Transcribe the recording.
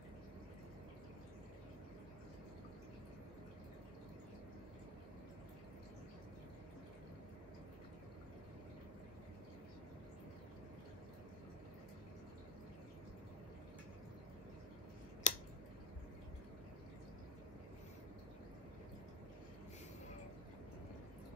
(no speech)